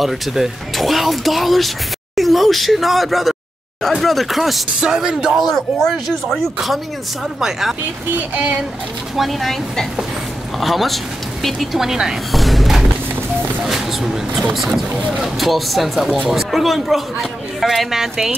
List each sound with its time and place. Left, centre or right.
0.0 s a man's voice: centre
4.7 s speech: centre
5.4 s a man's voice: centre
8.4 s speech: right
9.1 s a man's voice: centre
12.3 s a sound: centre
14.8 s a man's voice: centre